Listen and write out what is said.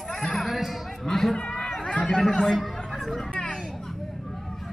Sekretaris masuk pakai poin.